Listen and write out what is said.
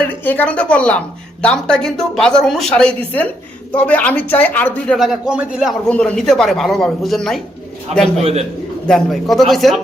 এই কারণে বললাম দামটা কিন্তু বাজার অনুসারেই দিচ্ছেন, তবে আমি চাই আর 2টা টাকা কমে দিলে আমার বন্ধুরা নিতে পারে ভালোভাবে, বুঝেন নাই? দেন ভাই, দেন ভাই, কত কইছেন?